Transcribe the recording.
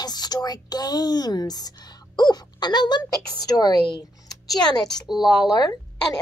Historic Games. Ooh, an Olympic story. Janet Lawler and